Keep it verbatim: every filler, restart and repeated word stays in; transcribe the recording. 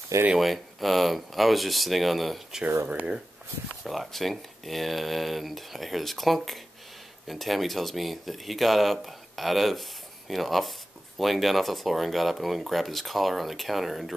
Anyway, um, I was just sitting on the chair over here, relaxing, and I hear this clunk, and Tammy tells me that he got up out of, you know, off, laying down off the floor, and got up and went and grabbed his collar on the counter and